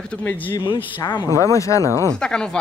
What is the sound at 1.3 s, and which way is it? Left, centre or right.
Speech, left.